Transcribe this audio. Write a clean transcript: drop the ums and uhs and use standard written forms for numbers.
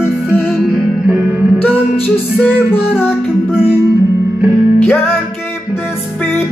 Everything. Don't you see what I can bring? Can't keep this beat.